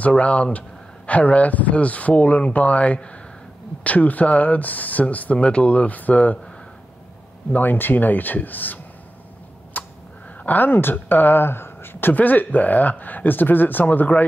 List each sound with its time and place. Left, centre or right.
0.2 s speech: left
7.5 s speech: left
9.8 s a sound: left
10.4 s speech: left